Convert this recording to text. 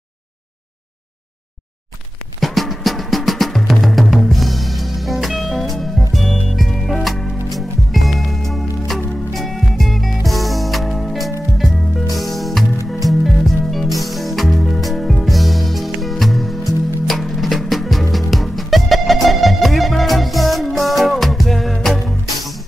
Rivers and mountains.